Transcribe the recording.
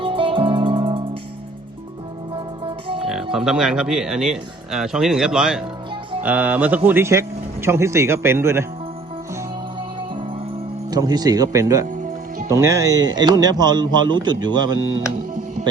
ความทำงานครับพี่ อันนี้ช่องที่หนึ่งเรียบร้อย เมื่อสักครู่ที่เช็ค ช่องที่สี่ก็เป็นด้วยนะ ช่องที่สี่ก็เป็นด้วย ตรงเนี้ยไอ้รุ่นเนี้ยพอรู้จุดอยู่ว่ามัน